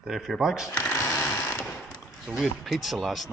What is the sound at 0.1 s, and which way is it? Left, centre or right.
Speech, centre.